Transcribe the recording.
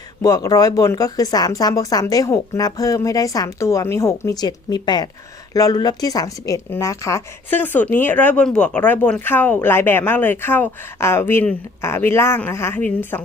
บวกร้อยบนก็คือ 3 3บวก3ได้ 6 นะ เพิ่มให้ได้ 3 ตัวมี 6 มี 7 มี 8 รอลุ้นรอบที่ 31 นะคะ ซึ่งสูตรนี้ร้อยบนบวกร้อยบนเข้าหลายแบบมากเลยเข้า วินล่างนะคะ วิน